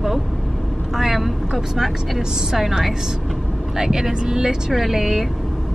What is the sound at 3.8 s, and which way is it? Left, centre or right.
Speech, centre.